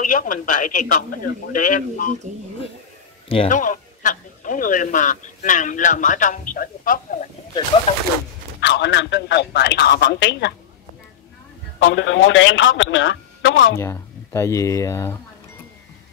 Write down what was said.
Giác mình vậy thì còn cái đường để em. Dạ. Đúng không? Thật những người mà nằm làm ở trong sở tư pháp là những người có thẩm quyền, họ nằm trong thập vậy họ vẫn ký ra, còn đường để em thoát được nữa, đúng không? Dạ, tại vì.